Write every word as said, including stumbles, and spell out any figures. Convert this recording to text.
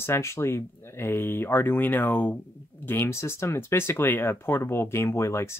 Essentially a Arduino game system. It's basically a portable Game Boy-like